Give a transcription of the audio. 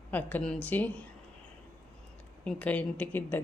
అక్కడ నుంచి ఇంకా ఇంటికి.